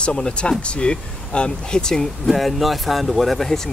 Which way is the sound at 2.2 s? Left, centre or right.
Centre.